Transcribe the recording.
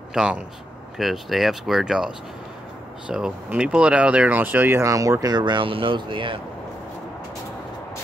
tongs because they have square jaws. So let me pull it out of there and I'll show you how I'm working around the nose of the anvil.